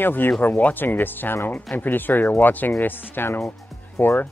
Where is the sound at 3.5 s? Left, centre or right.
Left.